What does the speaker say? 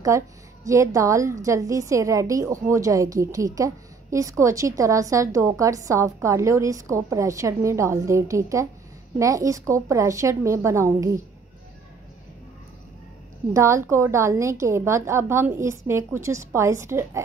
कर ये दाल जल्दी से रेडी हो जाएगी, ठीक है। इसको अच्छी तरह से धोकर साफ़ कर ले और इसको प्रेशर में डाल दें, ठीक है। मैं इसको प्रेशर में बनाऊंगी। दाल को डालने के बाद अब हम इसमें कुछ स्पाइस।